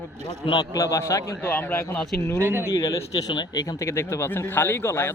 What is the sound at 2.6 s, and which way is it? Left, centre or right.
Speech, left.